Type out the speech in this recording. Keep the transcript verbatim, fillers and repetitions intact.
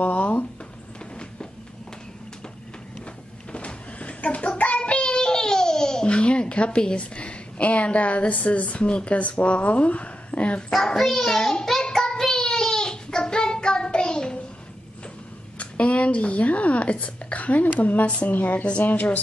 Wall. Yeah, guppies. And uh, this is Mika's wall. I have that right there. And yeah, it's kind of a mess in here because Andrew was